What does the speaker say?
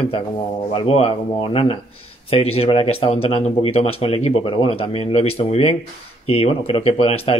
Como Balboa, como Nana. Cedric es verdad que ha estado entrenando un poquito más con el equipo, pero bueno, también lo he visto muy bien y bueno, creo que puedan estar.